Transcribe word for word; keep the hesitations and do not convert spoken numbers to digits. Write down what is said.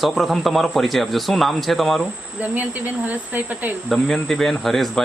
સૌપ્રથમ તમારો પરિચય આપજો. શું નામ છે તમારું? દમયંતીબેન હરેશભાઈ પટેલ. દમયંતીબેન હરેશભાઈ.